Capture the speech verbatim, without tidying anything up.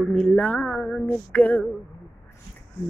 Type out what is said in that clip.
Me long ago.